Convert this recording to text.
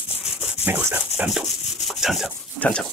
Me gusta tanto. Chan, chan, chan, chan.